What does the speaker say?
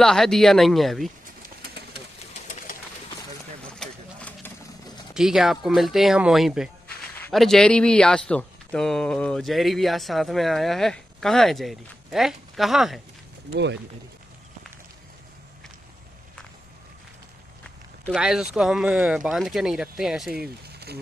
है, दिया नहीं है अभी। ठीक है, आपको मिलते हैं हम वहीं पे। अरे जैरी भी आज तो जैरी भी आज साथ में आया है। कहाँ है जैरी? है कहाँ है? वो है जैरी। तो गाइस उसको हम बांध के नहीं रखते हैं, ऐसे ही।